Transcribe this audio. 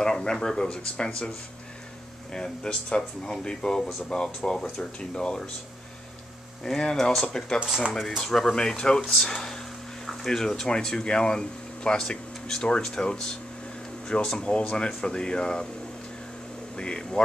I don't remember, but it was expensive. And this tub from Home Depot was about $12 or $13. And I also picked up some of these Rubbermaid totes. These are the 22-gallon plastic storage totes. Drill some holes in it for the water.